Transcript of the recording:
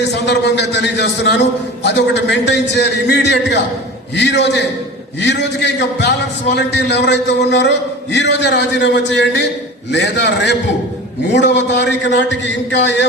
ఈ సందర్భంగా తెలియజేస్తున్నాను. అదొకటి మెయింటైన్ చేయాలి ఇమీడియట్ గా. ఈ రోజుకే ఇంకా బ్యాలెన్స్ వాలంటీర్లు ఎవరైతే ఉన్నారో ఈ రోజే రాజీనామా చేయండి. లేదా రేపు 3వ తారీఖు నాటికి ఇంకా ఏ